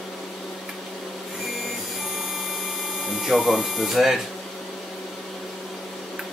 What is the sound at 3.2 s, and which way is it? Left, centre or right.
Speech, centre.